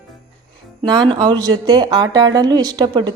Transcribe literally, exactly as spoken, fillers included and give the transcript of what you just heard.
ನಾನು ಅವ್ರ ಜೊತೆ ಆಟ ಆಡಲು ಇಷ್ಟಪಡುತ್ತೇನೆ.